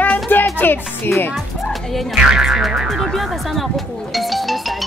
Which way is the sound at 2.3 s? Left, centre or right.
Centre.